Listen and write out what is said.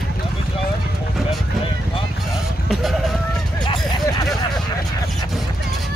That bitch already pulled better than damn Cockshutt.